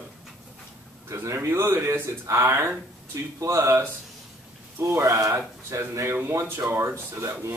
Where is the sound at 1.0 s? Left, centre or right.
Right.